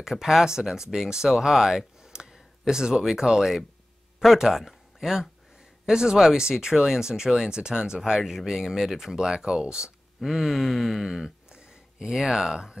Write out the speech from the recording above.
Capacitance being so high, this is what we call a proton. Yeah? This is why we see trillions and trillions of tons of hydrogen being emitted from black holes. Yeah.